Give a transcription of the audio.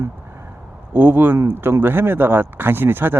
5분 정도 헤매다가 간신히 찾아.